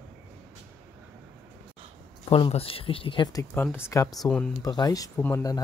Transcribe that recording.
Vor allem, was ich richtig heftig fand, es gab so einen Bereich, wo man dann